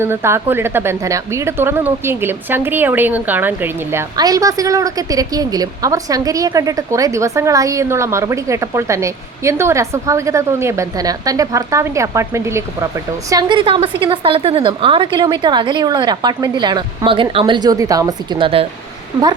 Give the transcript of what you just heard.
നിന്ന് താക്കോലെടുത്ത ബന്ധന വീട് തുറന്നു നോക്കിയെങ്കിലും ശങ്കരിയെ അവിടെയെങ്ങും കാണാൻ കഴിഞ്ഞില്ല. അയൽവാസികളോടൊക്കെ തിരക്കിയെങ്കിലും അവർ ശങ്കരിയെ കണ്ടിട്ട് കുറെ ദിവസങ്ങളായി എന്നുള്ള മറുപടി കേട്ടപ്പോൾ തന്നെ എന്തോ ഒരു അസ്വാഭാവികത തോന്നിയ ബന്ധന തന്റെ ഭർത്താവിന്റെ അപ്പാർട്ട്മെന്റിലേക്ക് പുറപ്പെട്ടു. ശങ്കരി താമസിക്കുന്ന സ്ഥലത്ത് നിന്നും 6 കിലോമീറ്റർ അകലെയുള്ള ഒരു അപ്പാർട്ട്മെന്റിലാണ് മകൻ അമൽജ്യോതി താമസിക്കുന്നത്.